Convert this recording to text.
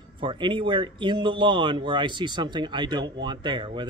for anywhere in the lawn where I see something I don't want there, whether